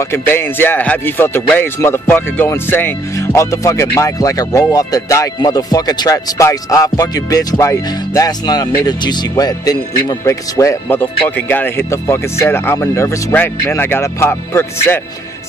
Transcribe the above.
Fucking veins, yeah, have you felt the rage? Motherfucker go insane. Off the fucking mic like I roll off the dike. Motherfucker trap spikes, I fuck your bitch right. Last night I made a juicy wet, didn't even break a sweat. Motherfucker gotta hit the fucking set. I'm a nervous wreck, man, I gotta pop Percocet.